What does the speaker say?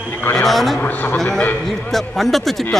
അതാണ് ഞങ്ങളുടെ ഈടുത്തെ പണ്ടത്തെ ചിട്ട.